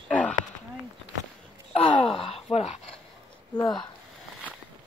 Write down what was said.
Ah, voilà. Là.